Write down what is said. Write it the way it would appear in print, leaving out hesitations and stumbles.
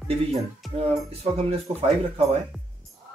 Division, इस वक्त हमने इसको 5 रखा हुआ है।